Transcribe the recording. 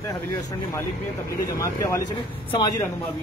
हवेली restaurant के मालिक भी हैं, तबलीगी जमात के हवाले से भी समाजी रहनुमा भी।